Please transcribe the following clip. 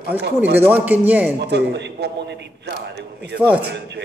Alcuni credo anche niente. Ma poi come si può monetizzare un'umiliazione del genere?